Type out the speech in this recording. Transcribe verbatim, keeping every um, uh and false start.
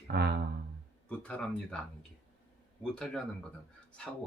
아. 무탈합니다 하는 게. 무탈이라는 것은 사고.